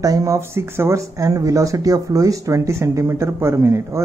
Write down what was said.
Time of 6 hours and velocity of flow is 20 centimeter per minute. और।